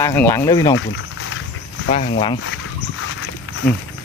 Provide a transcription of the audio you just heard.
ข้างหลังเด้อพี่น้องพุ่น ป่าข้างหลัง